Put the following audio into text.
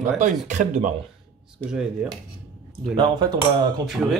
On n'a pas une crème de marron. C'est ce que j'allais dire. Là, en fait, on va continuer.